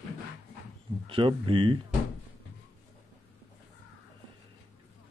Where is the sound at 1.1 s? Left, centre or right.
Centre.